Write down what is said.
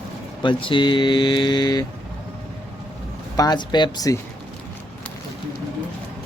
પછી પાંચ પેપ્સી.